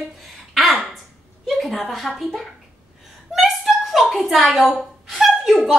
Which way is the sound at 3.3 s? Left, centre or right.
Centre.